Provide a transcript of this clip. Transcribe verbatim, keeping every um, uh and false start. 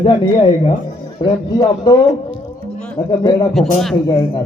मजा नहीं आएगा। પ્રેમથી આપતો, નકર બેડા ખોખરા થઈ જાય.